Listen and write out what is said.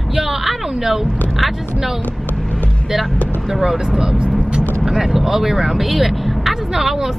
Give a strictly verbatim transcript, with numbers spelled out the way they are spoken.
Y'all, I don't know. I just know that I, the road is closed. I'm gonna have to go all the way around. But anyway, I just know I want